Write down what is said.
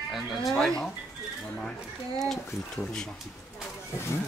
En tweemaal? Check die torch.